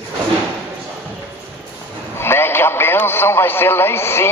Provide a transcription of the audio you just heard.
Né, que a bênção vai ser lá em cima.